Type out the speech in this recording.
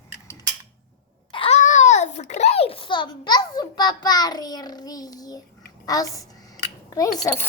А, з Грейсом без папарії. А з Грейсом.